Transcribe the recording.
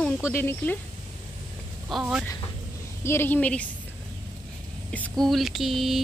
उनको देने के लिए। और ये रही मेरी स्कूल की।